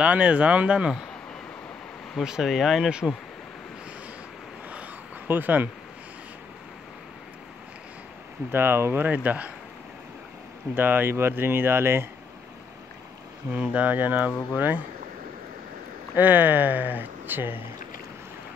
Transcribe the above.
نه زام ده نو موږ سره یای نشو، خصوصا دا وګورئ، دا یې بردرمي دالی دا جناب وګورئ. چې.